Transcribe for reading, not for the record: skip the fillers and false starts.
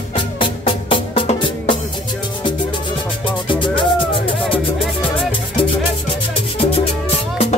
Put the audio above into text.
Quiero ser papá otra vez. Ahí está Vanesita.